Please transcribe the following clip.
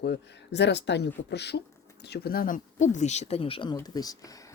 Зараз Таню попрошу, щоб вона нам поближче. Танюш, ану, дивись.